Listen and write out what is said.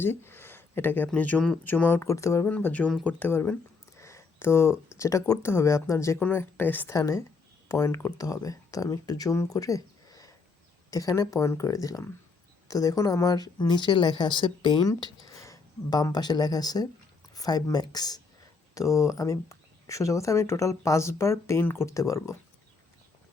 এটাকে আপনি zoom zoom out করতে পারবেন বা জুম করতে পারবেন। তো যেটা করতে হবে, আপনার যে কোনো একটা স্থানে পয়েন্ট করতে হবে। তো আমি একটু জুম করে এখানে পয়েন্ট করে দিলাম। তো দেখুন, আমার নিচে লেখা আছে পেইন্ট, বাম পাশে লেখা আছে 5 ম্যাক্স। তো আমি সোজা কথা, আমি টোটাল 5বার পেইন্ট করতে পারবো।